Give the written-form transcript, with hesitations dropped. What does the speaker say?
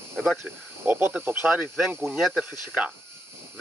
Εντάξει. Οπότε το ψάρι δεν κουνιέται φυσικά.